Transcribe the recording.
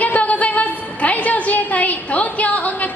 りがとうございます。海上自衛隊東京音楽。